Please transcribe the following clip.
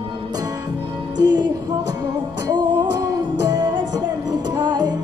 Die Hoffnung und Beständigkeit.